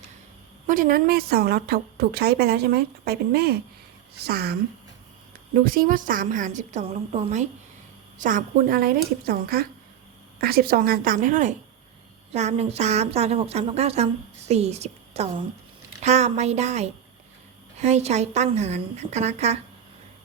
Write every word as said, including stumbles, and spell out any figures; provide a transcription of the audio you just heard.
เพราะฉะนั้นแม่สองเราถูกใช้ไปแล้วใช่ไหมต่อไปเป็นแม่ สาม ดูซิว่าสามหารสิบสองลงตัวไหม สามคูณอะไรได้สิบสองคะ อ่ะสิบสองหารสามได้เท่าไหร่ สามหนึ่งสามสามหกสามสองเก้าสามสี่สิบสองถ้าไม่ได้ ให้ใช้ตั้งหารนะคะ